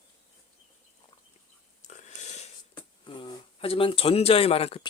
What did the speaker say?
하지만 전자에 말한 그